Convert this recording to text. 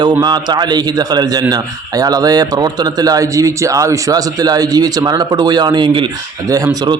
മാത അലൈഹി ദഖലൽ ജന്ന. അയാൾ അതേ പ്രവർത്തനത്തിലായി ജീവിച്ച് ആ വിശ്വാസത്തിലായി ജീവിച്ച് മരണപ്പെടുകയാണ് എങ്കിൽ അദ്ദേഹം സ്വർഗ്ഗ.